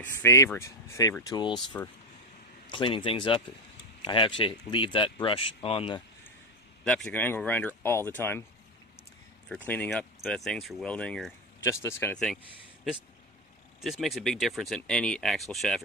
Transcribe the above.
Favorite tools for cleaning things up. I actually leave that brush on that particular angle grinder all the time for cleaning up things, for welding, or just this kind of thing. This makes a big difference in any axle shaft.